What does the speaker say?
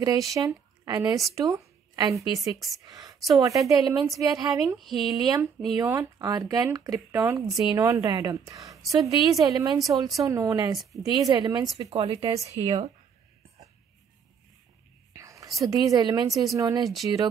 Ns2, Np6. So what are the elements we are having? Helium, neon, argon, krypton, xenon, radon. So these elements also known as, these elements we call it as here. So these elements is known as zero